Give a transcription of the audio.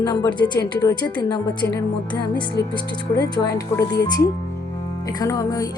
নম্বর যে চেনটি রয়েছে 3 নম্বর চেনের মধ্যে আমি স্লিপ স্টিচ করে জয়েন্ট করে দিয়েছি। এখানেও আমি ওই